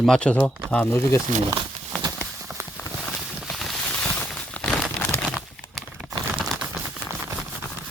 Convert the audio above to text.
맞춰서 다 넣어주겠습니다.